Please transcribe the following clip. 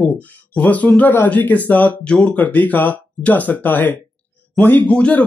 को वसुंधरा राजे के साथ जोड़कर देखा जा सकता है। वहीं गुर्जर।